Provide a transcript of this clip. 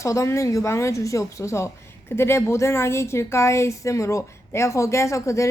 젖없는 유방을 주시옵소서. 그들의 모든 악이 길가에 있으므로 내가 거기에서 그들을.